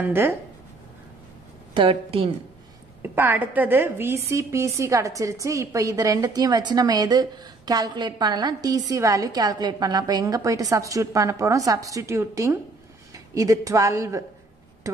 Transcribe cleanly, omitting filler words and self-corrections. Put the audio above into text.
வந்து 13. இப்போ அடுத்தது விசி பிசி கிடச்சிருச்சு. இப்போ இது ரெண்டுத்தையும் வச்சு நம்ம எது கால்குலேட் பண்ணலாம்? DC value calculate பண்ணலாம். இப்போ எங்கே போயிட்டு சப்ஸ்டியூட் பண்ண போகிறோம்? சப்ஸ்டிடியூட்டிங் இது 12.